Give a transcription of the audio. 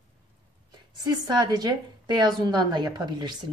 Siz sadece beyaz undan da yapabilirsiniz.